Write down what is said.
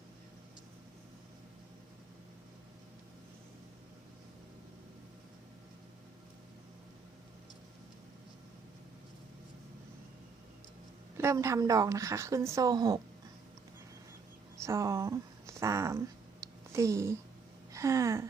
เริ่มทำดอกนะคะ ขึ้นโซ่6 2 3 4 5